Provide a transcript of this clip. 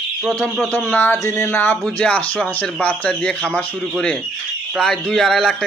প্রথম প্রথম না জেনে না বুঝে 800 হাঁসের বাচ্চা দিয়ে খামার শুরু করে প্রায় 2-2.5 লাখ।